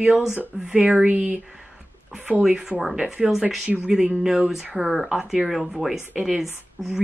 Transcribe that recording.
Feels very fully formed. It feels like she really knows her authorial voice. It is